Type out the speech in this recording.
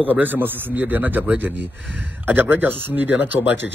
Kwabena Asiamah soso nie deɛ na Agyagoragya nie. Agyagoragya soso nie deɛ na Chɔba Kyekye.